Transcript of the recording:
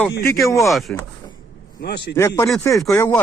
Тільки ваші. Як Наші дії. Поліцейського, я ваші.